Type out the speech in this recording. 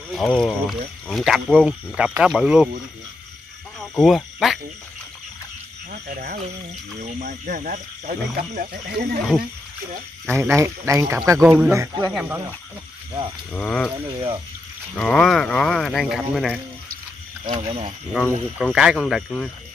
Ồ, con cặp luôn, cặp cá bự luôn. Cua bắt. Trời đã luôn. Nhiều mà. Đây cặp nè. Đây, đây cặp cá gô nữa nè. Đó. Đó, đang cặp nữa nè. Con cái con đực.